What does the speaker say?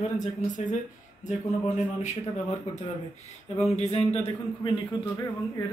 পারেন, যে কোনো সাইজে যে কোনো বর্ণের মানুষ এটা ব্যবহার করতে পারবে। এবং ডিজাইনটা দেখুন খুবই নিখুঁতভাবে, এবং এর